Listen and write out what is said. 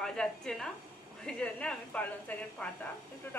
যাচ্ছে না, ওই জন্য আমি পালং শাকের পাতা একটু।